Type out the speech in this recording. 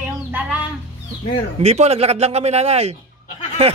Yung dala. Meron. Hindi po, naglakad lang kami, nanay.